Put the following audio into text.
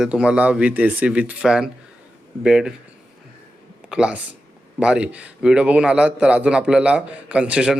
तुम्हाला with AC, with fan, bed, class, भारी. Video बघून आला तर अजून आपल्याला कन्सेशन.